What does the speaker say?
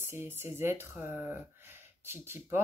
Ces êtres qui portent.